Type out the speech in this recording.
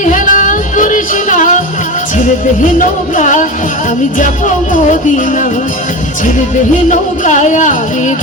হেলা করিস না, ছেড়ে দে নৌকা আমি যাব মদিনা, ছেড়ে দে নৌকায় আমি।